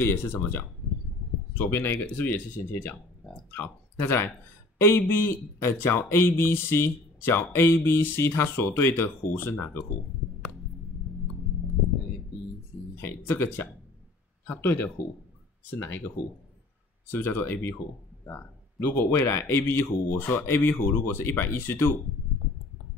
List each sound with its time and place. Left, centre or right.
0.0 s speech: left
1.7 s speech: left
12.9 s speech: left
17.1 s speech: left